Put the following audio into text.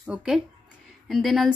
Okay, and then